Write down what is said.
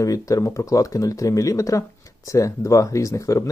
Від термопрокладки 0,3 мм. Це два різних виробника.